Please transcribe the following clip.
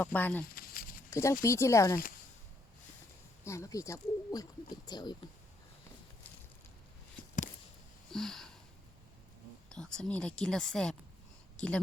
อกบานนั่น คือจั่งปีที่แล้วนั่น ย่างมาพี้จ้ะ อุ้ย เป็นแถวอยู่พุ้น ดอกส่ำนี้แหละกินแล้วแซ่บ กินแล้ว